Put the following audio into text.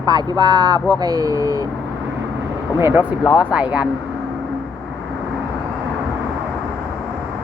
ปลายที่ว่าพวกไอ้ ผมเห็นรถ10 ล้อใส่กัน